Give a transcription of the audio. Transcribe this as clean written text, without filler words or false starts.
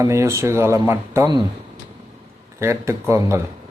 நியூஸுகளை மட்டும் கேட்டுக்கோங்கள்.